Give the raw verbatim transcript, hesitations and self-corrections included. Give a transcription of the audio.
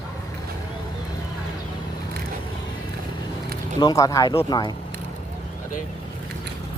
ลุงขอถ่ายรูปหน่อย อันนี้